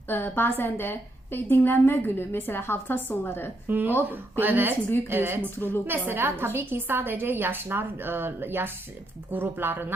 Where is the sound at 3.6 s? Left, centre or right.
Right.